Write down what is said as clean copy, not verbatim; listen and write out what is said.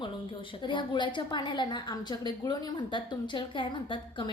मळून घेऊ शकता. तर या गुळाच्या पाण्याला ना आमच्याकडे गुळवणी म्हणतात, तुमच्याकडे काय म्हणतात कमेंट.